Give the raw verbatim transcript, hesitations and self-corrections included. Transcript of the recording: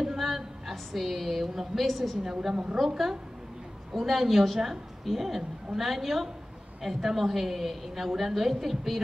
Hace unos meses inauguramos Roca, un año ya, bien, un año, estamos eh, inaugurando este, espero.